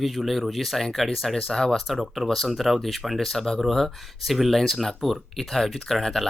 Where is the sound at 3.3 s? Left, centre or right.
Centre.